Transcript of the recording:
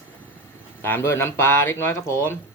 ตามด้วยน้ำปลาเล็กน้อยครับผม